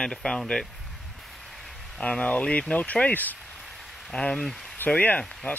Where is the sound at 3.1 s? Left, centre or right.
Left.